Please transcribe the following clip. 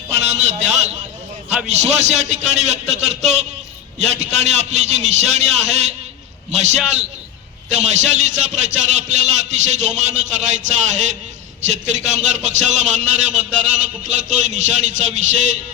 पणानं द्याल हा विश्वास या ठिकाणी व्यक्त करतो. या ठिकाणी आपली जी निशाणी आहे मशाल, त्या मशालीचा प्रचार आपल्याला अतिशय जोमानं करायचा आहे. शेतकरी कामगार पक्षाला मानणाऱ्या मतदारांना कुठला तो निशाणीचा विषय.